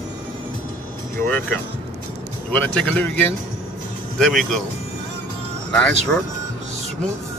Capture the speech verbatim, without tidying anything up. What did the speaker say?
You're welcome. You wanna take a look again? There we go. Nice road, smooth.